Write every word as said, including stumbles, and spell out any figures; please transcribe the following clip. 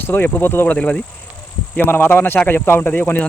వస్తుందో ఎప్పుడు పోతుందో కూడా తెలియదు. ఇక మన వాతావరణ శాఖ చెప్తా ఉంటుంది కొన్ని.